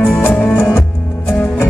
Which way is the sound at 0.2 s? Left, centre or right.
Centre.